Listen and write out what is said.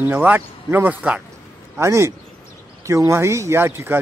धन्यवाद, नमस्कार. आणि केव्हाही या ठिकाणी.